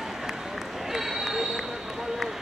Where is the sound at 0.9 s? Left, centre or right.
Centre.